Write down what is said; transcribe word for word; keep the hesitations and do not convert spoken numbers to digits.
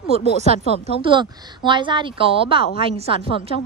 Một bộ sản phẩm thông thường. Ngoài ra thì có bảo hành sản phẩm trong.